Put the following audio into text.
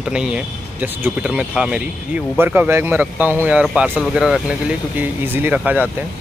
नहीं है जैसे जुपिटर में था मेरी। ये ऊबर का बैग मैं रखता हूँ यार पार्सल वगैरह रखने के लिए, क्योंकि ईजिली रखा जाते हैं।